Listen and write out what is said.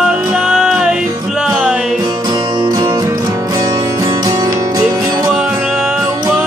Life, life. If you wanna.